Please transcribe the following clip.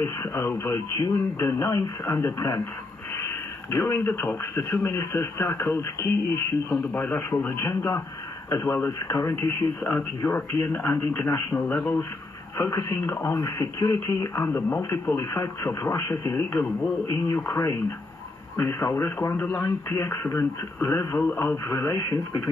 Over June the 9th and the 10th. During the talks, the two ministers tackled key issues on the bilateral agenda, as well as current issues at European and international levels, focusing on security and the multiple effects of Russia's illegal war in Ukraine. Minister Aurescu underlined the excellent level of relations between